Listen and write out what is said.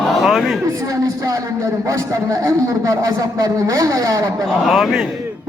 Amin. Bu Siyonist zalimlerin başlarına en murdar azaplarını yolla ya Rabbel Alemin. Amin.